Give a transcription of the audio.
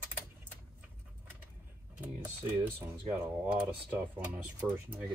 You can see this one's got a lot of stuff on this first negative.